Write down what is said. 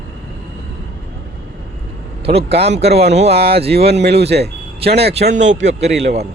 થોડુંક કામ કરવાનું, આ જીવન મળ્યું છે, ક્ષણે ક્ષણનો ઉપયોગ કરી લેવાનો.